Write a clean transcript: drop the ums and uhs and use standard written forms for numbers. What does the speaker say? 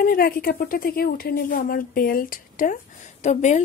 আমি বাকি কাপড়টা থেকে উঠে নেব আমার বেল্টটা। তো বেল্ট।